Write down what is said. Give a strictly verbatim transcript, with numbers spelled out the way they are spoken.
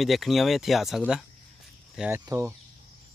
دیکھنی ہووے، ایتھے آ سکدا۔ تے ایتھوں۔